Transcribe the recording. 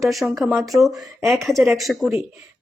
Voter সংখ্যা মাত্র 1120।